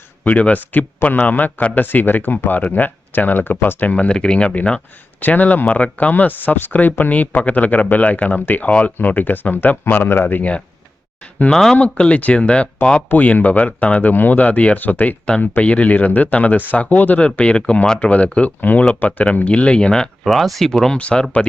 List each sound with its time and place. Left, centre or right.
0.3 s speech: left
5.2 s speech: left
11.5 s speech: centre
11.8 s speech: left
13.1 s speech: left; by 20.1 s centre
20.2 s speech: centre
20.9 s speech: centre